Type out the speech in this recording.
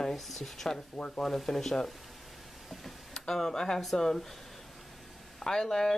Nice to try to work on and finish up. I have some eyelash.